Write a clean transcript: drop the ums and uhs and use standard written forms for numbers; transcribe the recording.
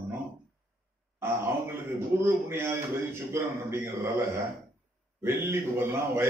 அவங்களுக்கு பூர்வ புண்ணியாதிபதி சுக்கிரன் அப்படிங்கிறதால வெள்ளி எல்லாம்.